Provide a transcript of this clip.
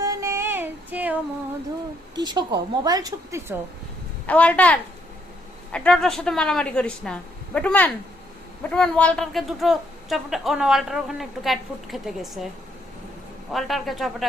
চেয়েও মধুর। কি শোকো মোবাইল শুকতিছ? ওয়াল্টার, টটোর সাথে মারামারি করিস না। বেটুম্যান, বেটুম্যান, ওয়াল্টারকে দুটো চপটা। ও না, ওয়াল্টার ওখানে একটু ক্যাট ফুড খেতে গেছে। ওয়াল্টারকে চপটা।